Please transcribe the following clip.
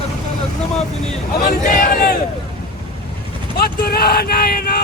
రుణమాఫీని అమలు చేయాలి. వద్దురా నాయనా.